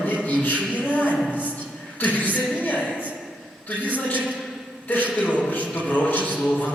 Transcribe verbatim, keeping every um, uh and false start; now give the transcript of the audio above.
Іншої реальності. Тоді все міняється. Тоді, значить, те, що ти робиш, добро чи зло, воно.